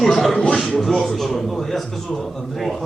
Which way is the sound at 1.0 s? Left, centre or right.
Centre.